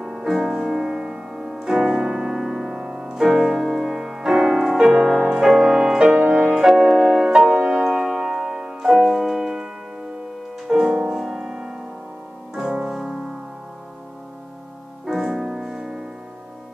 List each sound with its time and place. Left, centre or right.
0.0 s music: centre
3.3 s music: centre
7.3 s music: centre
8.9 s music: centre
10.7 s music: centre
15.0 s music: centre